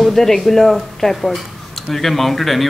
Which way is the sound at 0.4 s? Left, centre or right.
Centre.